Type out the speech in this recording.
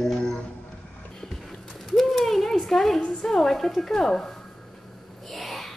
Yay, now he's got it. He says, oh, I get to go. Yeah.